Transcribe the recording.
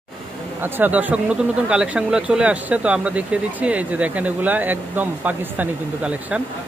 আচ্ছা দর্শক, নতুন নতুন কালেকশনগুলো চলে আসছে, তো আমরা দেখিয়ে দিচ্ছি। এই যে দেখেন, এগুলা একদম পাকিস্তানি কিন্তু কালেকশন।